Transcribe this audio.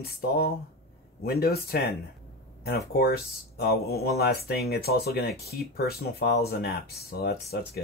Install Windows 10. And of course, one last thing, it's also going to keep personal files and apps, so that's good.